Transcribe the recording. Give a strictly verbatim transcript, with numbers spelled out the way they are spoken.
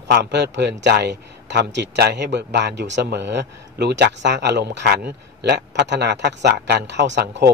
ความเพลิดเพลินใจ ทำจิตใจให้เบิกบานอยู่เสมอ รู้จักสร้างอารมณ์ขัน และพัฒนาทักษะการเข้าสังคม